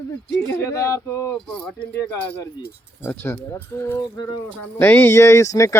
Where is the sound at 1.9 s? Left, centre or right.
Left.